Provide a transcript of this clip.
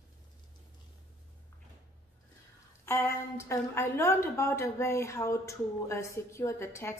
And I learned about a way how to secure the tags.